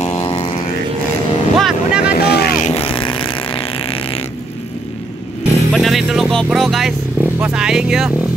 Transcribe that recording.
Bos, udah nggak tuh? Benerin dulu GoPro guys. Bos aing ya.